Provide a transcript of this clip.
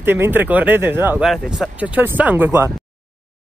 Mentre correte, no, guardate, c'ho il sangue qua.